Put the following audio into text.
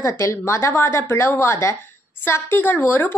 தமிழகத்தில் மதவாத பிளவுவாத சக்திகள் ஒரு.